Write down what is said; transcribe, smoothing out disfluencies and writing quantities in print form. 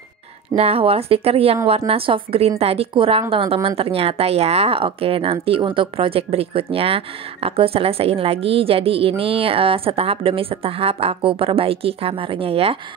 Nah, wall sticker yang warna soft green tadi kurang teman-teman ternyata ya. Oke, nanti untuk project berikutnya aku selesaiin lagi. Jadi ini setahap demi setahap aku perbaiki kamarnya ya.